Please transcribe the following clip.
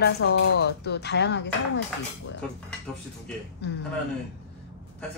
라서 또 다양하게 사용할 수 있고요. 접시 두 개. 하나는.